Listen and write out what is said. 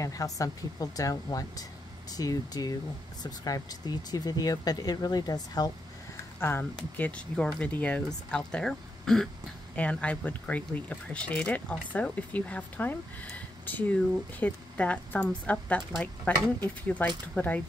How some people don't want to do subscribe to the YouTube video, but it really does help get your videos out there. And I would greatly appreciate it. Also, if you have time to hit that thumbs up, that like button, if you liked what I